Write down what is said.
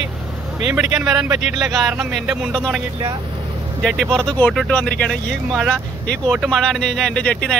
മീൻ പിടിക്കാൻ വരാൻ പറ്റിയിട്ടില്ല, കാരണം എന്റെ മുണ്ടൊന്നും ഉണങ്ങിയിട്ടില്ല. ജട്ടിപ്പുറത്ത് കോട്ടിട്ട് വന്നിരിക്കുകയാണ്. ഈ കോട്ട് മഴ നനഞ്ഞു കഴിഞ്ഞാൽ എന്റെ ജട്ടി.